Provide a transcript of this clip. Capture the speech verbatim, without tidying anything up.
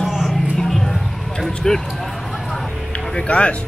And it's good. Okay, guys.